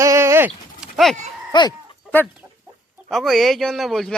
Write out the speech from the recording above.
এই, এই, এই, এই, ওগো, এই জন্য বলছিলাম।